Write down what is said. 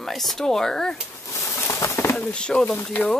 My store. I will show them to you.